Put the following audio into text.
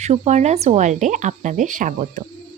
সুপর্ণাস ওয়ার্ল্ডে আপনাদের স্বাগত।